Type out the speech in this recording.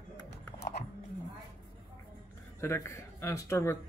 So I start with